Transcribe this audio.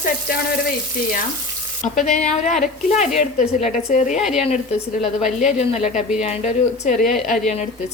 Set ആവണ വരെ wait ചെയ്യാം. അപ്പോൾ ഇതേ ഞാൻ ഒരു 1/2 കിലോ അരി എടുത്ത് വെച്ചിട്ടില്ല കേട്ടോ. ചെറിയ അരിയാണ് എടുത്ത് വെച്ചിട്ടുള്ളത്, വലിയ അരിയൊന്നുമല്ല കേട്ടോ. ബിരിയാണിയുടെ ഒരു ചെറിയ അരിയാണ് എടുത്ത്.